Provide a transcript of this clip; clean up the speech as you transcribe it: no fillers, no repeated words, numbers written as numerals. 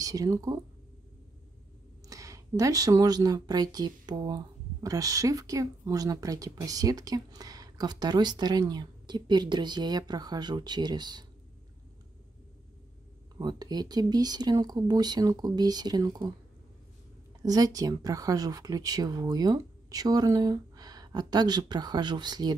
Бисеринку. Дальше можно пройти по расшивке, можно пройти по сетке ко второй стороне. Теперь, друзья, я прохожу через вот эти бисеринку, бусинку, бисеринку. Затем прохожу в ключевую черную, а также прохожу в следующую.